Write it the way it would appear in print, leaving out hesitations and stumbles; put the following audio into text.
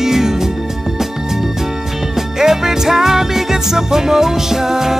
You. Every time he gets a promotion.